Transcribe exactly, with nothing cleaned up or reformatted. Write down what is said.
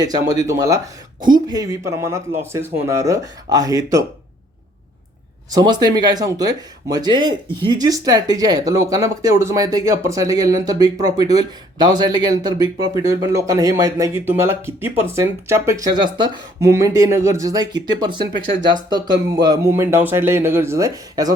याच्यामध्ये तुम्हाला खूप हेवी प्रमाणात लॉसेस होणार आहेत. समजते मी काय सांगतोय? म्हणजे ही जी स्ट्रॅटेजी आहे, तर लोकांना फक्त एवढंच माहिती आहे की अप्पर साईडला गेल्यानंतर बिग प्रॉफिट होईल, डाऊन साईडला गेल्यानंतर बिग प्रॉफिट होईल. पण लोकांना हे माहित नाही की तुम्हाला किती पर्सेंटच्या पेक्षा जास्त मुवमेंट येणं गरजेचं आहे, किती पर्सेंटपेक्षा जास्त कम मुवमेंट डाऊन साईडला येणं गरजेचं आहे याचा.